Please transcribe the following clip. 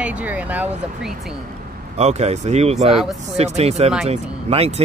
And I was a preteen. Okay, so he was like 16, 17, 19.